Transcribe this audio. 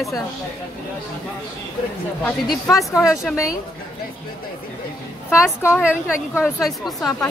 Essa. Faz correio também? Faz correio, entrega em correio, só excursão. A partir